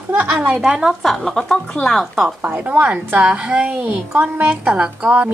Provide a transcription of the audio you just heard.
เพื่ออะไรได้นอกจากเราก็ต้อง cloud ต่อไปน้ำหวานจะให้ก้อนเมฆแต่ละก้อน